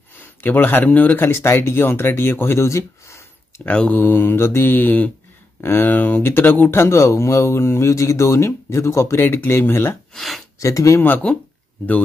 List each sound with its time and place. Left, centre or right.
0.2 s speech: left
1.2 s speech: left
3.6 s speech: centre
4.0 s speech: left
6.8 s speech: left
10.1 s speech: centre
10.6 s speech: left
11.3 s speech: centre